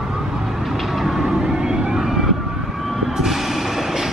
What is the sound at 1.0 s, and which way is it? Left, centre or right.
Vehicle, centre.